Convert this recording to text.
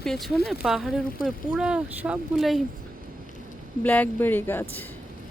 পেছনে পাহাড়ের উপরে পুরা সবগুলাই ব্ল্যাকবেরি গাছ।